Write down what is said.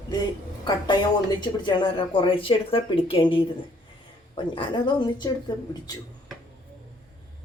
ഇത് കട്ടയം ഒന്നിച്ച് പിടിച്ചാണ്, കുറേശ്ശെ എടുത്താൽ പിടിക്കേണ്ടിയിരുന്നത്. അപ്പം ഞാനത് ഒന്നിച്ചെടുത്ത് പിടിച്ചു.